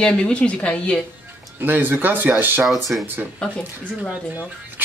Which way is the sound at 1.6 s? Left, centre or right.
Right.